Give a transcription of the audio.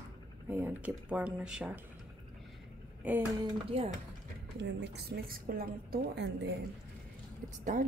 Ayan, keep warm na siya. And yeah, mix-mix ko lang to and then it's done.